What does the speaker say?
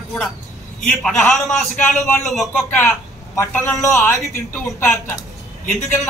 కూడా ఈ 16 మాసకాలు వాళ్ళు ఒక్కొక్క పట్టణంలో ఆగి తింటూ ఉంటారట. ఎందుకని?